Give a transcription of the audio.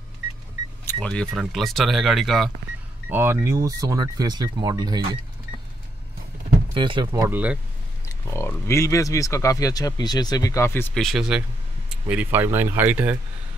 और ये front cluster है गाड़ी का, और new sonnet facelift model है, ये फेसलिफ्ट मॉडल है। और व्हील बेस भी इसका काफ़ी अच्छा है, पीछे से भी काफ़ी स्पेशियस है। मेरी 5'9" हाइट है।